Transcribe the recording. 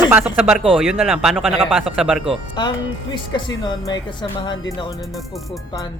Nakapasok sa barko? Yun na lang. Paano ka nakapasok sa barko? Ang twist kasi noon, may kasamahan din ako na nagpo-Food Panda.